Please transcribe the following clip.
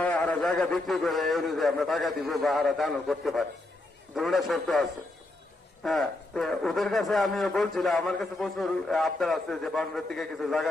হারা জায়গা বিক্রি করে এই অনুযায়ী আমরা টাকা দিব বা হারা দানও করতে পারি, দুটা শর্ত আছে। হ্যাঁ, তো ওদের কাছে আমি বলছিলাম, আমার কাছে প্রচুর আবদার আছে যে বাউন্ডারি থেকে কিছু জায়গা।